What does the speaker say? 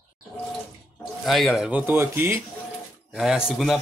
Aí, galera, voltou aqui. É a segunda.